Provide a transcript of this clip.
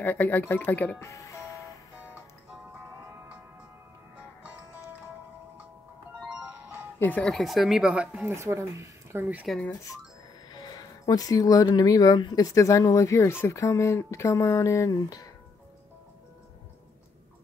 I get it. Yes, okay, so Amiibo Hut. That's what I'm going to be scanning this. Once you load an amiibo, its design will live here, so come on in.